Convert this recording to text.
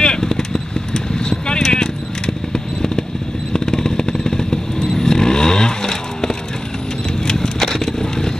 しっかりね。